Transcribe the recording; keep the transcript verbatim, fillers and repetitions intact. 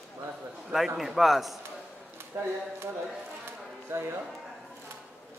Light नहीं, बस।